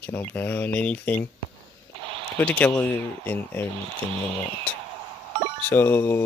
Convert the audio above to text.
Brown, anything. Put the color in anything you want. So.